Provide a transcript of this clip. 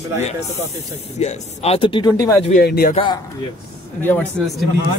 Yes, आज तो T20 match भी है इंडिया का, India versus West Indies.